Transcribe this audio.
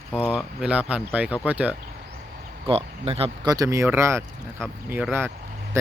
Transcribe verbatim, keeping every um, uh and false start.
พอเวลาผ่านไปเขาก็จะ เกาะนะครับ ก็จะมีรากนะครับ มีราก